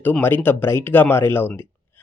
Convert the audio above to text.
మరింత బ్రైట్గా మారేలా ఉంది.